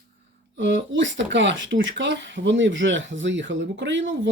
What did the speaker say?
Ось така штучка. Вони вже заїхали в Україну.